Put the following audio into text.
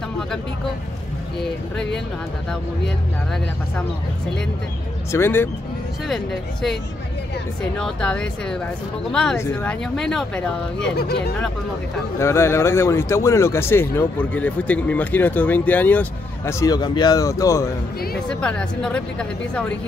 Estamos acá en Pico, re bien, nos han tratado muy bien, la verdad que la pasamos excelente. ¿Se vende? Se vende, sí. Se nota a veces un poco más, a veces años menos, pero bien, bien, no nos podemos quejar. La verdad que está bueno. Y está bueno lo que haces, ¿no? Porque le fuiste, me imagino, estos 20 años, ha sido cambiado todo, ¿no? Empecé haciendo réplicas de piezas originales.